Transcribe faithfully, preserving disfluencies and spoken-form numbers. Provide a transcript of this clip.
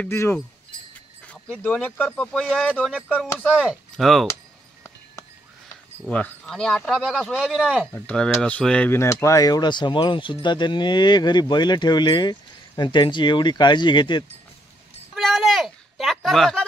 जगदीश भाऊ? आपली दोन एकर पपई आहे, दोन एकर ऊस आहे. हो, वा. आणि अठरा बॅगा सोयाबीन आहे. अठरा बॅगा सोयाबीन आहे. पहा, एवढं सांभाळून सुद्धा त्यांनी घरी बैल ठेवले आणि त्यांची एवढी काळजी घेते. आपल्यावाले ट्रॅक्टर वा. बसला.